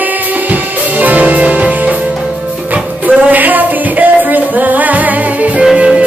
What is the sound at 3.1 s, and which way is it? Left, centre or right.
Music, right.